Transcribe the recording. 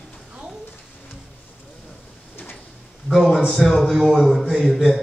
Go and sell the oil and pay your debt.